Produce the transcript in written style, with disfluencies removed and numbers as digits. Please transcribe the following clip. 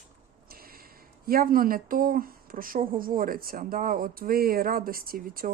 Явно не то, про що говориться. Да? От ви радості від цього.